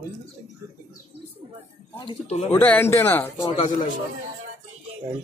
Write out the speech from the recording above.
ওটা অ্যান্টেনা, তোমার কাজে লাগবে।